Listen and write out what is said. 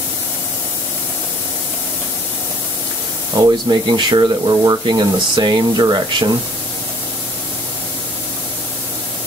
Always making sure that we're working in the same direction.